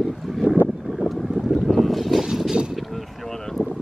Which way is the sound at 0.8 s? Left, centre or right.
Centre.